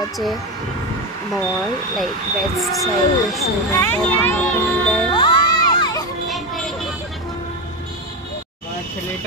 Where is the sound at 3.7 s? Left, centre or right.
Centre.